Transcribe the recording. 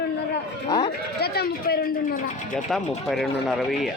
ఆ? జత 32.5. జత 32.5 వెయ్యి.